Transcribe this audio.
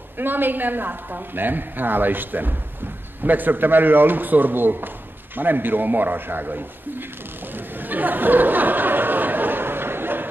Ma még nem láttam. Nem? Hála Isten. Megszöktem előle a Luxorból. Már nem bírom a marhaságait.